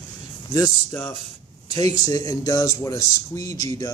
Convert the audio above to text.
This stuff takes it and does what a squeegee does.